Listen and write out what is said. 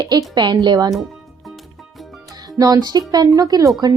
એક પેન લેવાનું, નોનસ્ટિક પેનનો કે લોખંડ.